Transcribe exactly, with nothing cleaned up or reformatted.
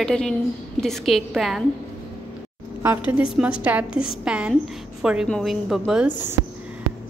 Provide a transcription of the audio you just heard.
Batter in this cake pan. After this, must tap this pan for removing bubbles.